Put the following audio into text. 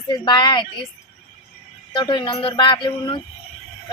बाया आहेत तठोय नंदुरबार उन्हू.